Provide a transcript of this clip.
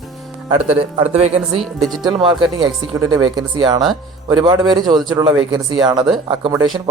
അടുത്ത vacancy digital marketing എക്സിക്യൂട്ടീവിൻ്റെ വേക്കൻസിയാണ്. ഒരുപാട് പേര് ചോദിച്ചിട്ടുള്ള വേക്കൻസിയാണത്. അക്കോമഡേഷൻ.